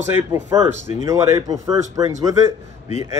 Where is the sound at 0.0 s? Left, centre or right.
Centre.